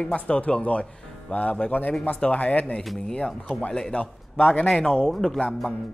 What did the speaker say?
Master thường rồi. Và với con FX Master 2S này thì mình nghĩ là cũng không ngoại lệ đâu. Và cái này nó được làm bằng